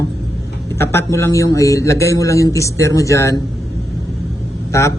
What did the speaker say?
Itapat mo lang yung, ay, lagay mo lang yung tester mo dyan. Tapos,